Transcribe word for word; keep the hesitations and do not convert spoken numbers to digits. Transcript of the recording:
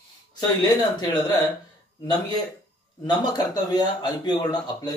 So ಇಲ್ಲೇನು ಅಂತ ಹೇಳಿದ್ರೆ, ನಮಗೆ ನಮ್ಮ ಕರ್ತವ್ಯ I P ಒಗಳನ್ನ apply.